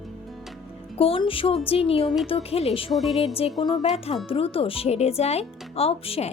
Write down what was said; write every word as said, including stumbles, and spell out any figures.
কোন সবজি নিয়মিত খেলে শরীরের যে কোনো ব্যথা দ্রুত সেরে যায়? অপশন।